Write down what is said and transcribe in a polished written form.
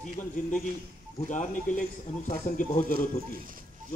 जीवन जिंदगी गुजारने के लिए अनुशासन की बहुत ज़रूरत होती है। जो।